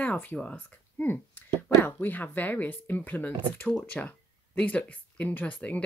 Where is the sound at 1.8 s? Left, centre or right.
Left.